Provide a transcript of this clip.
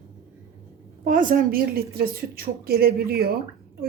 Bazen 1 litre süt çok gelebiliyor. O